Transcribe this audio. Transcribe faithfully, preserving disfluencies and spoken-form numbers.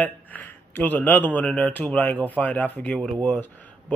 There was another one in there too, but I ain't gonna find it. I forget what it was.